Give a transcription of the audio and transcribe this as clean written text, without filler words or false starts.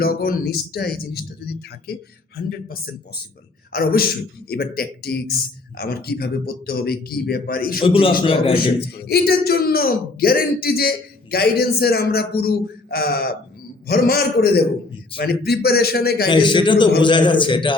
লগন, নিষ্ঠা, এই জিনিসটা যদি থাকে 100% পসিবল। আর অবশ্যই এবার ট্যাকটিক্স, আমার কিভাবে পড়তে হবে, কি ব্যাপার, এইসব জিনিসটা ওইগুলো আপনারা অবশ্যই। গাইডেন্স করে দেবেন। এইটার জন্য গ্যারেন্টি যে গাইডেন্সের আমরা পুরো ভরমার করে দেব, মানে প্রিপারেশনে গাইডেন্স। সেটা তো বোঝা যাচ্ছে এটা।